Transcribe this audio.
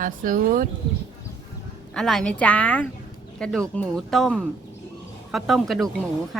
ซูด อร่อยไหมจ๊ะ กระดูกหมูต้ม ข้าวต้มกระดูกหมูค่ะ